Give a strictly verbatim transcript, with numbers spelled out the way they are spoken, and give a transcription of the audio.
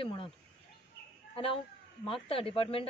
म्हणून. आनी हांव मागता डिपार्टमेंट.